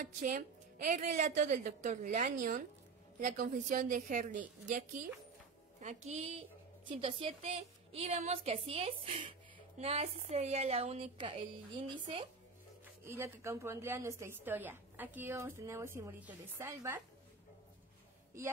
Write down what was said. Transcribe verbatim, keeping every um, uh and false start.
Noche, el relato del doctor Lanyon, la confesión de Henry Jekyll, aquí ciento siete, y vemos que así es. Nada, esa sería la única, el índice y lo que compondría nuestra historia. Aquí vamos, tenemos el simbolito de salvar. Y